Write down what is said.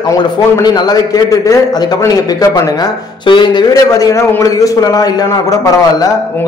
அவங்கள்ட்ட ஃபோன் பண்ணி நல்லாவே கேட்டுட்டு அதுக்கப்புறம் நீங்கள் பிக்கப் பண்ணுங்கள். ஸோ இந்த வீடியோ பார்த்தீங்கன்னா உங்களுக்கு யூஸ்ஃபுல்லாக இல்லைன்னா கூட பரவாயில்ல, உங்கள்